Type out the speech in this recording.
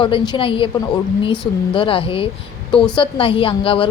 कॉटनची नाही आहे, पण ओढणी सुंदर आहे, टोचत नाही अंगावर.